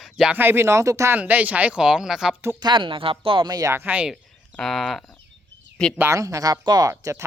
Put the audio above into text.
อยากให้พี่น้องทุกท่านได้ใช้ของนะครับทุกท่านนะครับก็ไม่อยากให้ ผิดหวังนะครับ ก็จะท